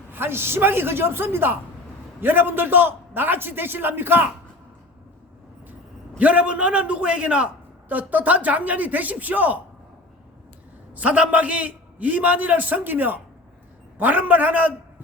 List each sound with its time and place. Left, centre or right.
0.1 s a man's voice: right
6.1 s a man's voice: centre
10.9 s a man's voice: right